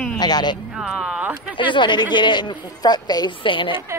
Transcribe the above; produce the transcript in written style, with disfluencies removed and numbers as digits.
I got it. Aw. I just wanted to get it in front face saying it.